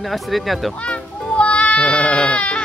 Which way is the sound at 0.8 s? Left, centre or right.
Centre.